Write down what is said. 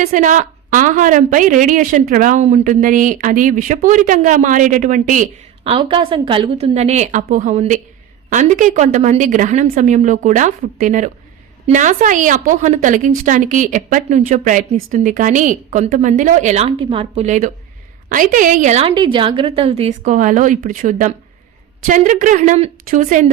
చేసిన ఆహారంపై రేడియేషన్ ప్రభావం ఉంటుందని, అది విషపూరితంగా మారేటటువంటి అవకాశం కలుగుతుందనే అపోహ ఉంది. అందుకే కొంతమంది గ్రహణం సమయంలో కూడా ఫుడ్ తినరు. నాసా ఈ అపోహను తొలగించడానికి ఎప్పటి నుంచో ప్రయత్నిస్తుంది, కానీ కొంతమందిలో ఎలాంటి మార్పు లేదు. అయితే ఎలాంటి జాగ్రత్తలు తీసుకోవాలో ఇప్పుడు చూద్దాం. చంద్రగ్రహణం చూసేందుకు.